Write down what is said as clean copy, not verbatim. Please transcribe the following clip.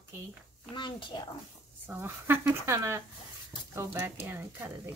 Mine too. So I'm gonna go back in and cut it again.